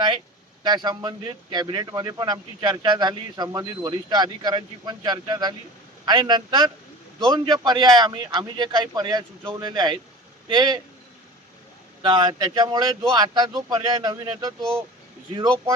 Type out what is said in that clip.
आहे. त्या संबंधित कॅबिनेटमध्ये पण आमची चर्चा झाली, संबंधित वरिष्ठ अधिकाऱ्यांची पण चर्चा झाली आणि नंतर दोन जे पर्याय आम्ही जे काही पर्याय सुचवलेले आहेत ते त्याच्यामुळे जो आता जो पर्याय नवीन येतो तो 0.